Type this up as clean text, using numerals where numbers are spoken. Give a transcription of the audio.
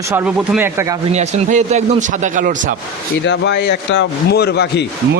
সর্বপ্রথমে একটা গাভী নিয়ে আসলেন ভাই, এ তো একদম সাদা কালোর ছাপ। এটা ভাই একটা ময়ূর পাখি।